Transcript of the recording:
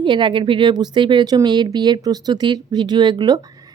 এর আগের ভিডিও বুঝতেই পেরেছো মেয়ের বিয়ের প্রস্তুতির ভিডিও এগুলো।